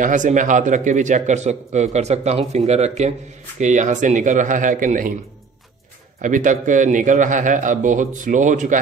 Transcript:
यहाँ से मैं हाथ रख के भी चेक कर सकता हूँ, फिंगर रख के, कि यहाँ से निकल रहा है कि नहीं। अभी तक निकल रहा है, अब बहुत स्लो हो चुका।